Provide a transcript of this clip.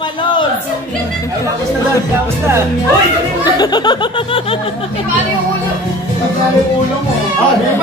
Malone! Ay, tapos na daw, tapos na. Uy! Ulo mo. Ah,